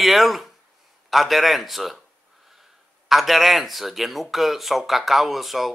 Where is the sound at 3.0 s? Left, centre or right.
Centre.